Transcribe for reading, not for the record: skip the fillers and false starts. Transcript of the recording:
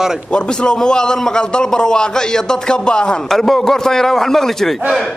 War bislow, ma waadan maqal dal barwaaqa iyo dad ka baahan? Arbow, goortaan yaraa waxaan maqli jiray.